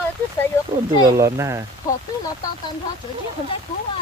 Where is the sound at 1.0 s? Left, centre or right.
Centre.